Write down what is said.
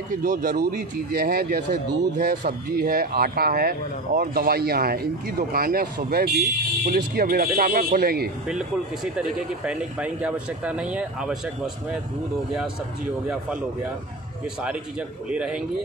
कि जो ज़रूरी चीज़ें हैं जैसे दूध है, सब्जी है, आटा है और दवाइयाँ हैं, इनकी दुकानें सुबह भी पुलिस की अभिरक्षा में खुलेंगी। बिल्कुल किसी तरीके की पैनिक बाइंग की आवश्यकता नहीं है। आवश्यक वस्तुएं, दूध हो गया, सब्जी हो गया, फल हो गया, ये सारी चीज़ें खुली रहेंगी।